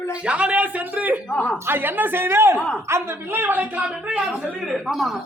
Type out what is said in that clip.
யானே சென்று என்ன செய்வேன், அந்த வில்லை வளைக்கலாம் என்று யான் செல்கிறேன். ஆமா.